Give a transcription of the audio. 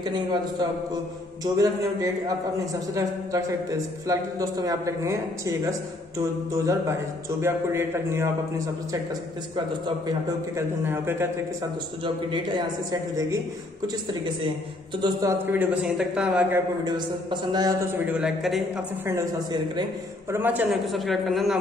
करने के बाद दोस्तों आपको जो भी रखनी है डेट आप अपने हिसाब से रख सकते हैं। फिलहाल दोस्तों यहाँ पे रखनी है 6 अगस्त जो 2022, जो भी आपको डेट रखनी है आप अपने हिसाब से सेट कर सकते हैं। इसके बाद दोस्तों आपको यहाँ पे ओके कर देना है। ओके करने के साथ दोस्तों जो आपकी डेट है यहाँ से सेट हो जाएगी कुछ इस तरीके से। तो दोस्तों आज की वीडियो बस यहीं तक था। अगर आपको वीडियो पसंद आया तो उस वीडियो को लाइक करें, अपने फ्रेंडों के साथ शेयर करें और हमारे चैनल को सब्सक्राइब करना ना।